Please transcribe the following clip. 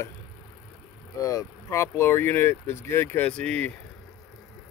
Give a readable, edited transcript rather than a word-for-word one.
The prop blower unit is good because he